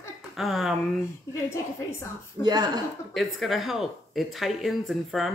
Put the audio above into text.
You're gonna take your face off. Yeah. It's gonna help. It tightens and firms.